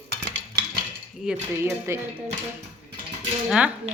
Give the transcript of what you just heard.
येते येते. हा.